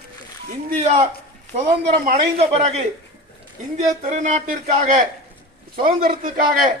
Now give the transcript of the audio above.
India சுதந்திரம் அடைந்த பிறகு இந்திய திருநாட்டிற்காக சுதந்திரத்துக்காக.